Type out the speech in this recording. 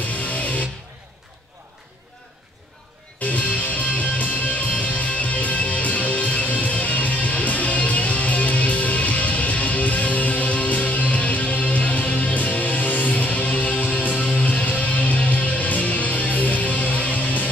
(no speech)